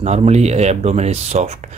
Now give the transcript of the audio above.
Normally, abdomen is soft.